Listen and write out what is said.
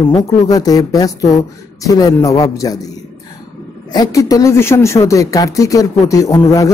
মুখ লুকাতে ব্যস্ত ছিলেন নবাবজাদি। একটি টেলিভিশন শোতে কার্তিকের প্রতি অনুরাগের।